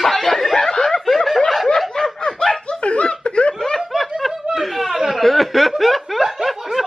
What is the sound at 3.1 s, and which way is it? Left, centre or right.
Laughter, left.